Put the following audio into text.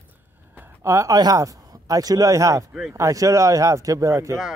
I have. Actually, I have. Great, great. Actually, I have bracket.